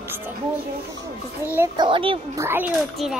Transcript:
इसलिए थोड़ी भारी होती।